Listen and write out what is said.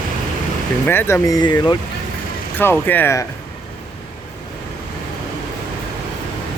ถึงแม้จะมีรถ เข้าแค่